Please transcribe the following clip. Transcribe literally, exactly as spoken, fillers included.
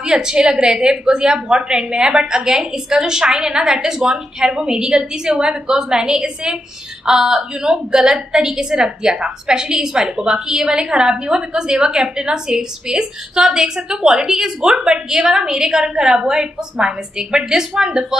अच्छे लग रहे थे because ये बहुत ट्रेंड में है। बट अगेन इसका जो शाइन है ना, that is gone. खैर, वो मेरी गलती से हुआ है because मैंने इसे you know गलत तरीके से रख दिया था, स्पेशली इस वाले को। बाकी ये वाले खराब नहीं हुआ because they were kept in a safe space. तो आप देख सकते हो, quality is good, but ये वाला मेरे कारण खराब हुआ है। It was my mistake, but this one, the.